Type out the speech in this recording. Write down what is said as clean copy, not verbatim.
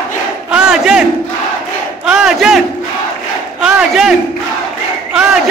Ajen! Ajen! Ajen! Ajen!